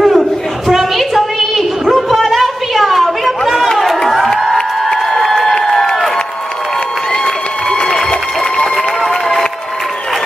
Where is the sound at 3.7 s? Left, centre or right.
Centre.